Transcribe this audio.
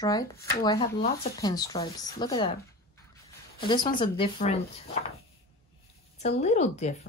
Oh, I have lots of pinstripes. Look at that. This one's a different, it's a little different.